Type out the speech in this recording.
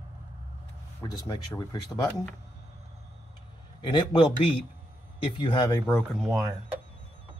We just make sure we push the button, and it will beep if you have a broken wire.